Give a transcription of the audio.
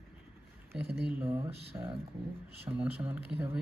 লিখে দিই লসাগু সমান সমান কী হবে?